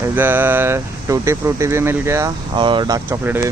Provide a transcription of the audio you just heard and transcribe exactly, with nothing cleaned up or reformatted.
इधर tutti frutti भी मिल गया और डार्क चॉकलेट भी।